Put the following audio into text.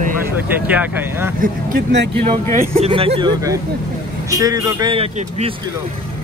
क्या खाएं? हाँ? कितने किलो के? कितने किलो का है? शेरी तो कहेगा कि 20 किलो।